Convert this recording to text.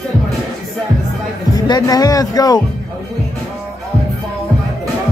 Keep letting the hands go.